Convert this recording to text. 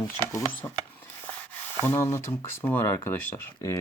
Geçecek olursam konu anlatım kısmı var arkadaşlar.